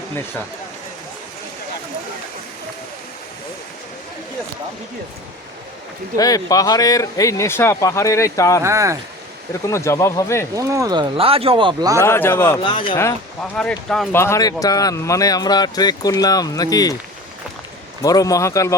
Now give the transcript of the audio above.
নেশা। এই পাহাড়ের এই নেশা, পাহাড়ের এই টান, হ্যাঁ, এর কোনো জবাব হবে? কোনো লাজবাব, লাজবাব। হ্যাঁ, পাহাড়ের টান, পাহাড়ের টান মানে আমরা ট্রেক করলাম নাকি বড় মহাকাল।